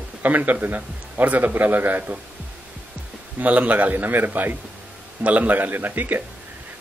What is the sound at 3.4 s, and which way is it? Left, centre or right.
Speech, right.